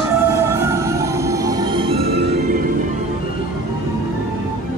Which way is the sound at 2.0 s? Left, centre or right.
Right.